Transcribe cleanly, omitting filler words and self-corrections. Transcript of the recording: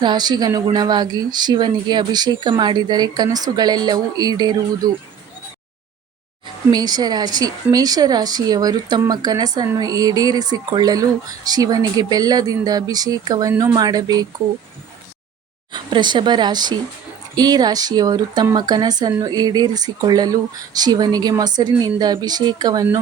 ರಾಶಿಗನುಗುಣವಾಗಿ ಶಿವನಿಗೆ ಅಭಿಷೇಕ ಮಾಡಿದರೆ ಕನಸುಗಳೆಲ್ಲವೂ ಈಡೇರುವುದು. ಮೇಷರಾಶಿ. ಮೇಷರಾಶಿಯವರು ತಮ್ಮ ಕನಸನ್ನು ಈಡೇರಿಸಿಕೊಳ್ಳಲು ಶಿವನಿಗೆ ಬೆಲ್ಲದಿಂದ ಅಭಿಷೇಕವನ್ನು ಮಾಡಬೇಕು. ವೃಷಭ ರಾಶಿ. ಈ ರಾಶಿಯವರು ತಮ್ಮ ಕನಸನ್ನು ಈಡೇರಿಸಿಕೊಳ್ಳಲು ಶಿವನಿಗೆ ಮೊಸರಿನಿಂದ ಅಭಿಷೇಕವನ್ನು.